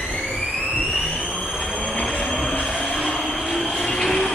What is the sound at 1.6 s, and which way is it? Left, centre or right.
Train, centre.